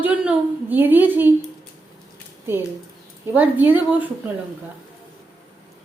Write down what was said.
জন্য দিয়ে দিয়েছি তেল। এবার দিয়ে দেবো শুকনো লঙ্কা।